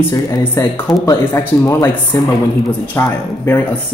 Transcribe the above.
And it said Kopa is actually more like Simba when he was a child, bearing a